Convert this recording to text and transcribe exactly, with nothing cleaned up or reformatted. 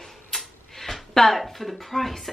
But for the price,